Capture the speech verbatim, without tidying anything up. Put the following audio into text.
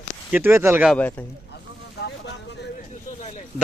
किती वेळ चाल गाभ आहे आता हे?